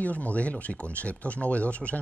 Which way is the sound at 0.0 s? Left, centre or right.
Left.